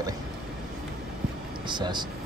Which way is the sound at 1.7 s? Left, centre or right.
Centre.